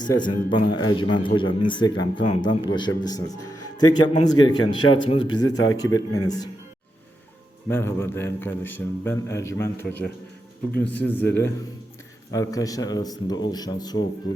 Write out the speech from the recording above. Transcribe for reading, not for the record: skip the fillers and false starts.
İsterseniz bana Ercüment Hocam Instagram kanalından ulaşabilirsiniz. Tek yapmanız gereken şartımız bizi takip etmeniz. Merhaba değerli kardeşlerim, ben Ercüment Hoca. Bugün sizlere arkadaşlar arasında oluşan soğukluğu